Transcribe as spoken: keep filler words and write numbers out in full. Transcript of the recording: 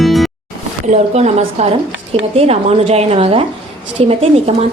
எல்லோருக்கும் நமஸ்காரம். ஸ்ரீமதி ராமானுஜாய நமக. ஸ்ரீமதி நிகமாந்த.